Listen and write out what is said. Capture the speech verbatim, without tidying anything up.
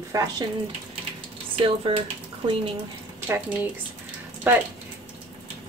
Fashioned silver cleaning techniques, but